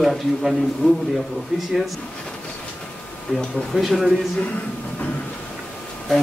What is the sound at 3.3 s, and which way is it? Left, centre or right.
Speech, centre.